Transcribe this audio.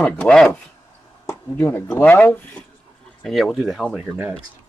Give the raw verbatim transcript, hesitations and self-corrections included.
A glove. We're doing a glove. And yeah, we'll do the helmet here next.